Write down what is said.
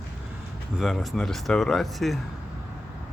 Зараз на реставрації.